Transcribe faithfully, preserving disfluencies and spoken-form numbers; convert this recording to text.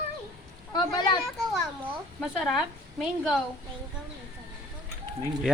Oh, balat. Ginagawa mo? Masarap? Mango. Mango, mango, mango.